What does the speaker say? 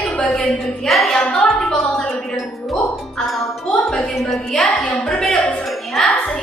Bagian-bagian yang telah dipotong terlebih dahulu ataupun bagian-bagian yang berbeda unsurnya.